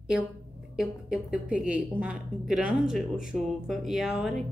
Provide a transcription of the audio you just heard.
Eu peguei uma grande chuva e a hora.